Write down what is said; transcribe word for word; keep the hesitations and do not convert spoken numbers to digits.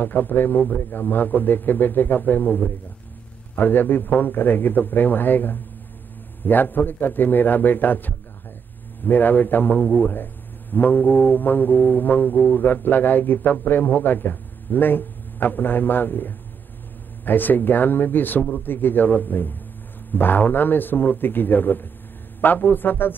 का प्रेम उभरेगा, माँ को देख के बेटे का प्रेम उभरेगा, और जब भी फोन करेगी तो प्रेम आएगा। याद थोड़ी करती मेरा बेटा छगा है, मेरा बेटा मंगू है, मंगू मंगू मंगू रट लगाएगी तब प्रेम होगा क्या? नहीं, अपना ही मान लिया। ऐसे ज्ञान में भी स्मृति की जरूरत नहीं है, भावना में स्मृति की जरूरत है। बापू सतत।